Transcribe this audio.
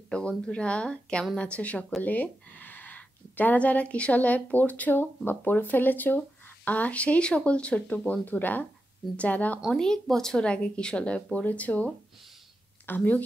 তো বন্ধুরা, কেমন আছো সকলে? যারা যারা কিশলয় পড়ছো বা পড়ে ফেলেছো, আর সেই সকল ছোট্ট বন্ধুরা যারা অনেক বছর আগে কিশলয় পড়েছো, আমিও।